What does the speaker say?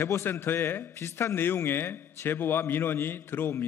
제보센터에 비슷한 내용의 제보와 민원이 들어옵니다.